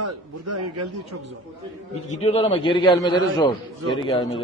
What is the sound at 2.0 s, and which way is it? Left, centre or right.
A man's voice, centre.